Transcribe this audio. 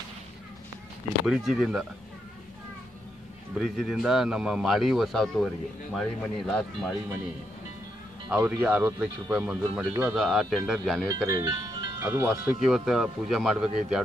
ಈ ಬ್ರಿಡ್ಜಿದಿಂದ ನಮ್ಮ ಮಾಳಿ ವಸಾಹತುವರೆಗೆ, ಮಾಳಿ ಮನಿ, ಲಾಸ್ಟ್ ಮಾಳಿ ಮನಿ ಅವರಿಗೆ 60 ಲಕ್ಷ ರೂಪಾಯಿ ಮಂಜೂರು ಮಾಡಿದ್ವು. ಅದು ಆ ಟೆಂಡರ್ ಜಾನ್ವೇಕರ್ ಆಗೈತಿ. ಅದು ವಾಸ್ತವಕ್ಕೆ ಇವತ್ತು ಪೂಜೆ ಮಾಡಬೇಕಾಗೈತಿ.